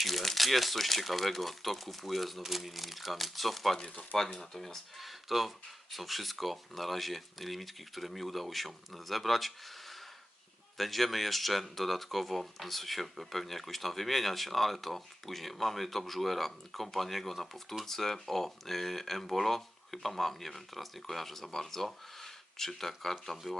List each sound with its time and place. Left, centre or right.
0.0 s speech: centre
4.9 s speech: centre
22.2 s a sound: centre
23.3 s speech: centre